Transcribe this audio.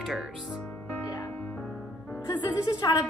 Yeah. Because this is just trying to